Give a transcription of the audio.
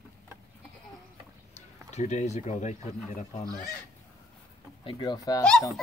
2 days ago, they couldn't get up on this. They grow fast, don't they?